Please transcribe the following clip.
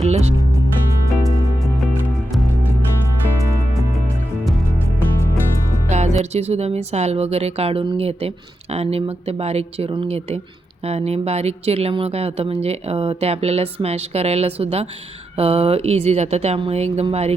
गाजरची सुद्धा मी साल वगैरे काढून घेते आणि मग ते बारीक चिरून घेते. आणि बारीक चिरल्यामुळं काय होतं म्हणजे ते आपल्याला स्मॅश करायलासुद्धा इझी जातं, त्यामुळे एकदम बारीक.